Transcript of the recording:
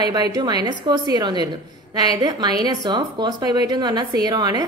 Pi by 2 minus cos 0 എന്ന് വരുന്നു. അതായത് minus of cos pi by 2 എന്ന് പറഞ്ഞാൽ 0 ആണ്.